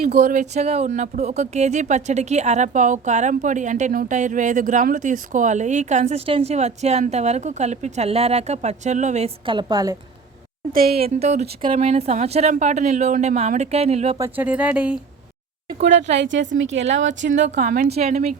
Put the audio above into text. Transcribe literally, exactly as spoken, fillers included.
గోరువెచ్చగా ఉన్నప్పుడు ఒక కేజీ పచ్చడికి అరపావు కారం పొడి అంటే నూట ఇరవై ఐదు గ్రాములు తీసుకోవాలి. ఈ కన్సిస్టెన్సీ వచ్చేంత వరకు కలిపి చల్లారాక పచ్చడిలో వేసి కలపాలి. అంతే, ఎంతో రుచికరమైన సంవత్సరం పాటు నిల్వ ఉండే మామిడికాయ నిల్వ పచ్చడి రెడీ. మీరు కూడా ట్రై చేసి మీకు ఎలా వచ్చిందో కామెంట్ చేయండి. మీకు.